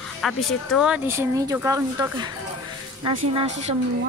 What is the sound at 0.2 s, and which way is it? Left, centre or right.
Speech, centre.